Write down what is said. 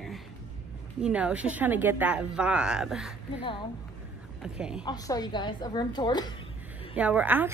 You know, she's trying to get that vibe. You know. Okay. I'll show you guys a room tour. Yeah, we're